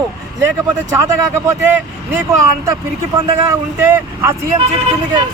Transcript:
లేకపోతే చేత కాకపోతే నీకు అంత పిరికి పందగా ఉంటే ఆ సీఎం సీట్ కిందకి.